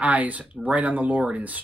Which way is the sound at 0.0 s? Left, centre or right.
Right.